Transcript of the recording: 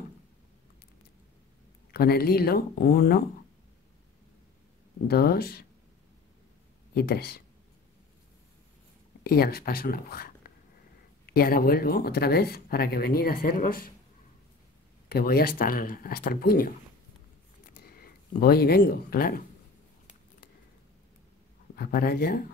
Con el hilo, 1, 2 y 3. Y ya los paso en la aguja. Y ahora vuelvo otra vez para que venir a hacerlos, que voy hasta el puño. Voy y vengo, claro. Va para allá.